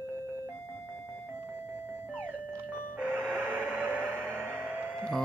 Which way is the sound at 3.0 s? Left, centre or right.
Right.